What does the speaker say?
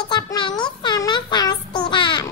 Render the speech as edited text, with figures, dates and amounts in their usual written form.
Kecap manis sama saus tiram.